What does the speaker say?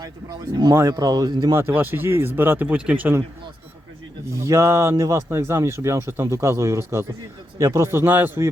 Маєте право знімати. Маю право знімати ваші дії і збирати будь-яким чином. Будь ласка, покажіть, де це Я не вас на екзамені, щоб я вам щось там доказував і розказував. Покажіть, де це Я просто знаю свої.